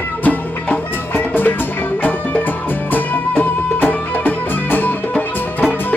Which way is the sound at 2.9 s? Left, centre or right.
Left.